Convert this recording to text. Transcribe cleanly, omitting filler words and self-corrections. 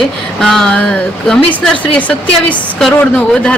કમિશનરશ્રીએ 27 કરોડનો વધારો.